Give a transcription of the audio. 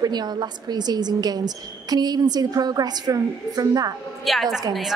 In your last pre-season games, can you even see the progress from that? Yeah, definitely. Games?